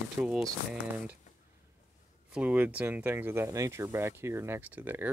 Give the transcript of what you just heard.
Tools and fluids and things of that nature back here next to the air.